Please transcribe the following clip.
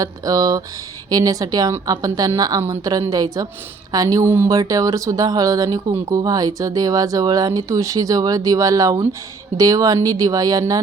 येण्यासाठी आपण त्यांना आमंत्रण द्यायचं आणि उंबरठ्यावर सुद्धा हळद आणि कुंकू व्हायचं. देवाजवळ आणि तुळशीजवळ दिवा लावून देव आणि दिवा यांना.